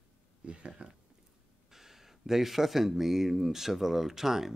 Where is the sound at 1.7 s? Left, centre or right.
Centre.